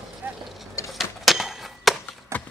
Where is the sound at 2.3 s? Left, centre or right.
Right.